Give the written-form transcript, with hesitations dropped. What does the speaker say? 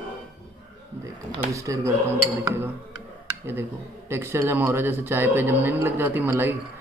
देख अब स्टर करता हूँ तो दिखेगा, ये देखो टेक्सचर जमा हो रहा है, जैसे चाय पे जमने नहीं लग जाती मलाई।